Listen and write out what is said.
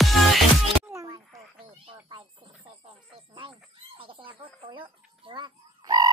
1, 2, 3, 4, 5, 6, 7, 8, 9. Ay kasi nga po, tulo, dua.